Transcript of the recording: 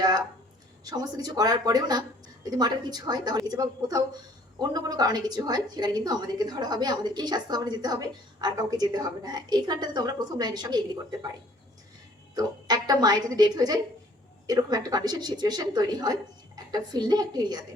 সমস্ত কিছু করার পরেও না যদি মাটার কিছু হয় তাহলে কিছু বা কোথাও অন্য কোনো কারণে কিছু হয়, সেখানে কিন্তু আমাদেরকে ধরা হবে, আমাদেরকেই স্বাস্থ্য ভবনে যেতে হবে, আর কাউকে যেতে হবে না। হ্যাঁ, এইখানটাতে তো আমরা প্রথম লাইনের সঙ্গে এগ্রি করতে পারি। তো একটা মায়ের যদি ডেথ হয়ে যায়, এরকম একটা কন্ডিশন সিচুয়েশন তৈরি হয় একটা ফিল্ডে, একটা এরিয়াতে।